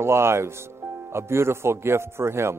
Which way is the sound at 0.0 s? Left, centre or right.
Right.